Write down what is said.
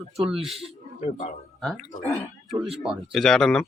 40, হ্যাঁ, 40 পার হয়েছে। এই জায়গাটার নাম?